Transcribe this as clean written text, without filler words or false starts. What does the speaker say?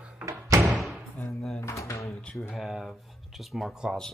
And then you're going to have just more closet.